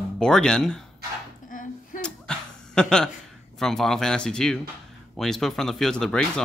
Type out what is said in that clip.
Borgan from Final Fantasy II. When he's put from the field to the break zone,